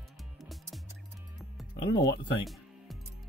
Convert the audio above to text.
I don't know what to think.